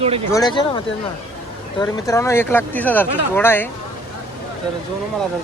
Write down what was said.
जोड्याचे ना मग तेच ना. तर मित्रांनो, 1,30,000चा जोडा आहे. तर जो मला जर.